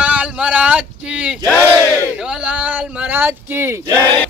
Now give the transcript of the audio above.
महाराज की जय। सेवालाल महाराज की जय।